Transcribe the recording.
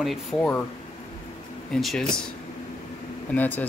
184 inches, and that's as